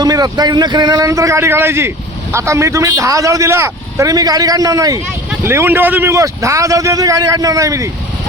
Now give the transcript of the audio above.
तुम्ही रत्नागिरीनं क्रेन आल्यानंतर गाडी काढायची. आता मी तुम्ही 10,000 दिला तरी मी गाडी काढणार नाही. लिहून ठेवा तुम्ही गोष्ट, 10,000 दिला तरी गाडी काढणार नाही मी ती.